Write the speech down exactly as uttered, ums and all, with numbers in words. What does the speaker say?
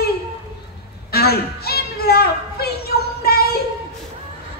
Ai? Em là Phi Nhung đây.